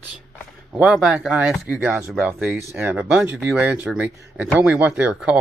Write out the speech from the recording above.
A while back I asked you guys about these, and a bunch of you answered me and told me what they're called.